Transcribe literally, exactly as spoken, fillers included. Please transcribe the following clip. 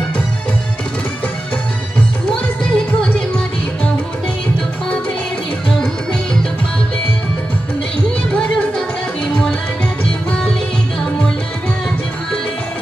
मोर से खोजे मारी कहूँ नहीं तो पावे रे, कहूँ नहीं तो पावे। नहीं है भरोसा तभी मोला आजमा लेगा, मोला आजमा ले।